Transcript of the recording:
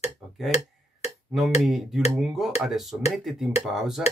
Ok? Non mi dilungo, adesso mettiti in pausa.